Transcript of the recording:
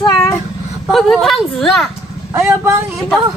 啊，会不会胖子啊？哎呀，帮一帮。